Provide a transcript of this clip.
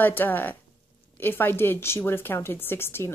But if I did, she would have counted 16